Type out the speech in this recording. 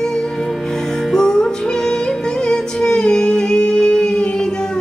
উঠিতেছে।